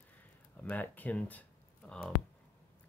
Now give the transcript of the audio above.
Matt Kindt.